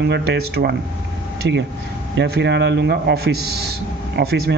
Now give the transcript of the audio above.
Test 1, ठीक है। या फिर यहाँ डालूंगा ऑफिस, ऑफिस में।